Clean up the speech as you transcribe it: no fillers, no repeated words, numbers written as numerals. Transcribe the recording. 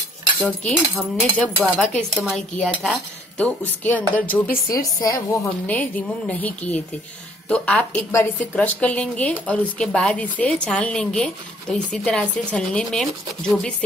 क्योंकि हमने जब गुआवा का इस्तेमाल किया था तो उसके अंदर जो भी सीड्स है वो हमने रिमूव नहीं किए थे। तो आप एक बार इसे क्रश कर लेंगे और उसके बाद इसे छान लेंगे। तो इसी तरह से छलने में जो भी